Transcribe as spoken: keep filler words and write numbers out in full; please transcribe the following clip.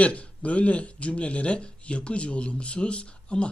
Böyle cümlelere yapıcı olumsuz ama.